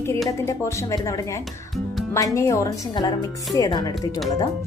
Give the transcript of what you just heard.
കിരീടത്തിന്റെ portion വരുന്ന അവിടെ ഞാൻ മഞ്ഞയും ഓറഞ്ചും കളർ മിക്സ് ചെയ്താണ് എടുത്തിട്ടുള്ളത്.